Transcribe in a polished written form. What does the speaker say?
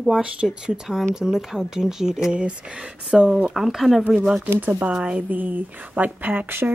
Washed it 2 times and look how dingy it is. So I'm kind of reluctant to buy the like pack shirt.